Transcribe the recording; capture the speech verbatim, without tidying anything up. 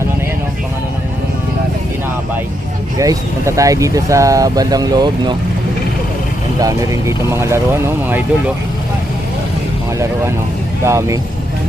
Ano na yan, no? Pang ano ng tinapay. Guys, punta tayo dito sa bandang loob, no? Ang dami rin dito mga laruan, no? Mga idol, oh. Mga laruan, no? Dami.